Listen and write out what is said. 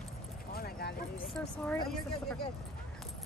Hold on, I gotta do this. So sorry. Oh, you're good, you're good.